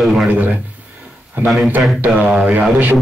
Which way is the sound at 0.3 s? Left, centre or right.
Right.